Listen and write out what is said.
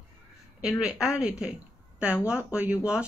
In reality, than what we watch.